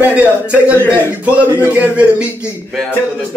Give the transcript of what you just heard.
Back there, take us back. You pull up in Mechanicsville to meet Gee. Man, Tell us the